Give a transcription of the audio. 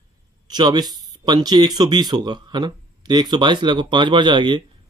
24 पंचे 120 होगा, है ना। तो 122 लगभग 5 बार जाएगी।